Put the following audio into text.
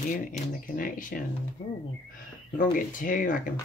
You in the connection. Ooh. We're going to get two. I can